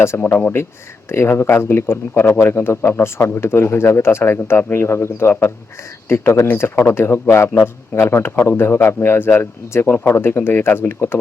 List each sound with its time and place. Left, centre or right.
0.0 s speech: left